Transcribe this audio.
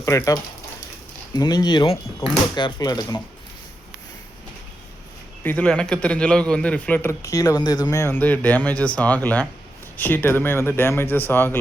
செப்பரேட்டாக நுணுங்கிரும், ரொம்ப கேர்ஃபுல்லாக எடுக்கணும். இதில் எனக்கு தெரிஞ்ச அளவுக்கு வந்து ரிஃப்ளெக்டர் கீழே வந்து எதுவுமே வந்து டேமேஜஸ் ஆகலை, ஷீட் எதுவுமே வந்து டேமேஜஸ் ஆகலை.